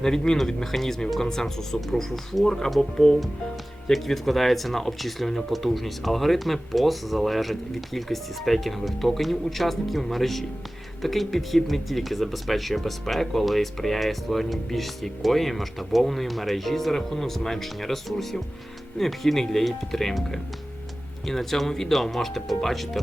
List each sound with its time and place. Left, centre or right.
0.0 s speech: centre